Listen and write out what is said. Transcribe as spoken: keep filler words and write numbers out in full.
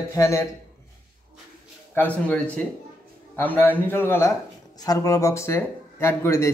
ফ্যানের কালেকশন করেছি আমরা। নিটল গলা সার্কুলার বক্সে অ্যাড করে দিয়েছি।